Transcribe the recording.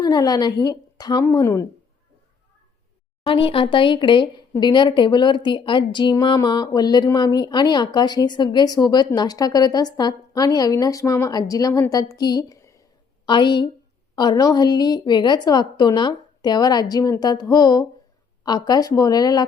म्हणाला नाही थांब म्हणून. आणि आता इकडे डिनर टेबलवरती आजी, मामा, वल्लरी मामी आणि आकाश हे सगळे सोबत नाश्ता करत असतात आणि अविनाश मामा आजीला म्हणतात की आई, अर्णव हल्ली वेगळाच वागतो ना? त्यावर आजी म्हणतात हो. आकाश बोलायला.